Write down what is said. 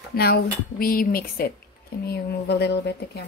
Now we mix it. Can you move a little bit the camera?